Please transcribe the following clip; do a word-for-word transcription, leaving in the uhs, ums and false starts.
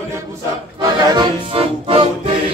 Pou sa, pa gade sou kote.